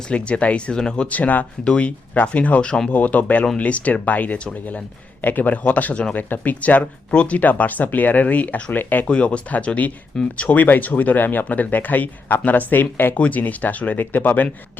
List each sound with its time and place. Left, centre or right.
0.1 s speech: left
1.1 s speech: left
1.6 s speech: centre
2.9 s speech: left
9.0 s speech: left
13.1 s speech: left